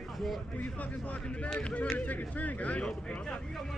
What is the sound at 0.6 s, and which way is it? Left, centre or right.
Speech, left.